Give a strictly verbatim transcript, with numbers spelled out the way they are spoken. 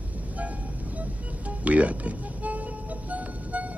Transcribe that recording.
Cuídate.